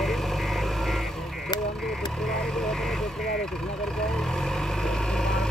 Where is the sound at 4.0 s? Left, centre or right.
Centre.